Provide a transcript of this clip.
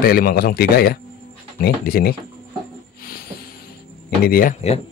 T503 ya. Nih di sini. Ini dia ya.